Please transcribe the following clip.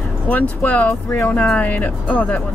112, 309. Oh, that one.